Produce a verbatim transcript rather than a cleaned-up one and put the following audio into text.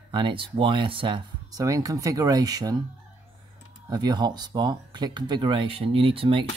And it's Y S F. So in configuration of your hotspot, click configuration. You need to make